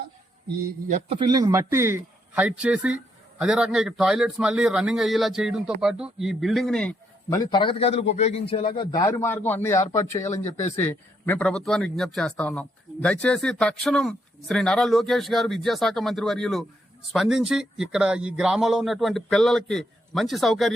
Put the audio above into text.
ఈ earth filling మట్టి height చేసి, అదే రకంగా ఇక్కడ టాయిలెట్స్ మళ్ళీ రన్నింగ్ అయ్యేలా చేయడంతో పాటు ఈ బిల్డింగ్ ని మళ్ళీ తరగతి గదులకు ఉపయోగించేలాగా దారి మార్గం అన్ని ఏర్పాటు చేయాలని చెప్పేసి మేము ప్రభుత్వాన్ని విజ్ఞప్తి చేస్తా ఉన్నాం. దయచేసి తక్షణం శ్రీ నారా లోకేష్ గారు, విద్యాశాఖ మంత్రి వర్యులు స్పందించి ఇక్కడ ఈ గ్రామంలో ఉన్నటువంటి పిల్లలకి మంచి సౌకర్యం.